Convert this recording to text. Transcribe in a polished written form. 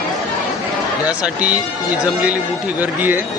यासाठी ही जमलेली मोठी गर्दी आहे.